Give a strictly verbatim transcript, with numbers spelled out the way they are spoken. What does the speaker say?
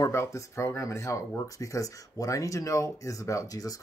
About this program and how it works, because what I need to know is about Jesus.